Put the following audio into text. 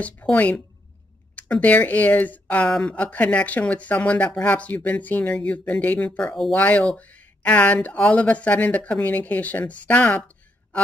Point, there is a connection with someone that perhaps you've been seeing or you've been dating for a while, and all of a sudden the communication stopped.